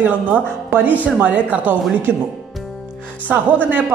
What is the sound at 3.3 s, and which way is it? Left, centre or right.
Speech, right.